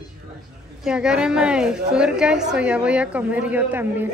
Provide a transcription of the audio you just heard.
Ya agarré my food, guys, so ya voy a comer yo también.